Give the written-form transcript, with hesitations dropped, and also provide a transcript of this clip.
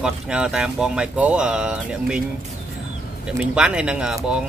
គាត់ផ្ញើតាមបងម៉ៃកូអ្នកមីងវ៉ាន់ហើយនិងបង។